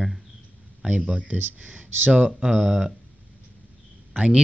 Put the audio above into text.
I bought this. So I need.